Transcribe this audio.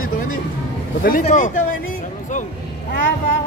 Vení. Joselito. Joselito, vení. Ah, va.